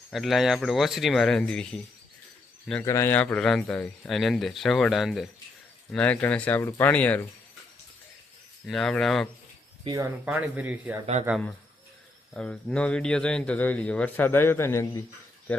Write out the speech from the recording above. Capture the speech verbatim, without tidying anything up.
એટલે અહીંયા આપણે ઓસરીમાં રાંધવી છીએ, નકર અહીંયા આપણે રાંધતા હોય આની અંદર, રહોડા અંદર. અને આ કણે છે આપણું પાણી હારું ને આપણે આમાં પીવાનું પાણી ભર્યું છે આ ટાંકામાં. નો વિડીયો જોઈને તો જોઈ લીજો. વરસાદ આવ્યો હતો ને એક દી. ત્યારે.